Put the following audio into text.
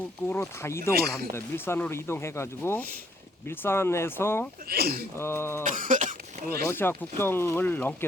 다 이동을 합니다. 밀산으로 이동해 가지고 밀산에서 그 러시아 국경을 넘게.